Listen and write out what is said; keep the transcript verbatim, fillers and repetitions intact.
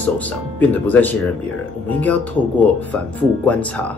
受伤，变得不再信任别人。我们应该要透过反复观察。